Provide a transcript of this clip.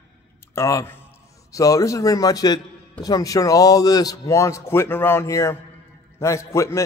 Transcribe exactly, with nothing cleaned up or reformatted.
Um, so this is pretty much it. This is I'm showing all this Wands equipment around here. Nice equipment.